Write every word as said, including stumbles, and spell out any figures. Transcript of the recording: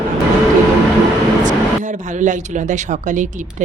আর ভালো লাগছিল না, তাই সকালে ক্লিপটা।